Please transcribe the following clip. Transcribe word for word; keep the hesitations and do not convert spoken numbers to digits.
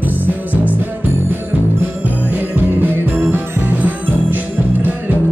Все заслонит другая беда. И ночь напролет.